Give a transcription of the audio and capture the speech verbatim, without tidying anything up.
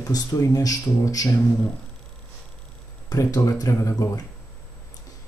Postoji nešto o čemu pre toga treba da govorim.